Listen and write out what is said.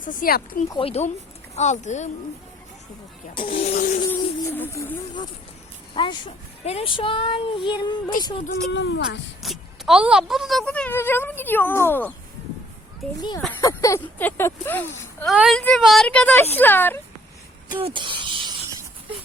Masası yaptım, koydum, aldım. Çubuk yaptım. Benim şu an 25 odunum var. Allah, bunu da konuşunca canım gidiyor. Deli ya. Öldüm arkadaşlar. Tut.